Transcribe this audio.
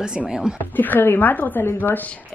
לשים היום. תבחרי, מה את רוצה ללבוש?